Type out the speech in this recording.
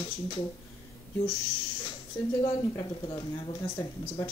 Odcinku już w tym tygodniu prawdopodobnie, albo w następnym. Zobaczymy.